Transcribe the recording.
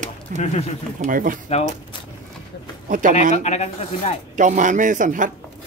ทำไมวะ แล้ว อ๋อจอมมาร อะไรก็ขึ้นได้ จอมมารไม่สันทัด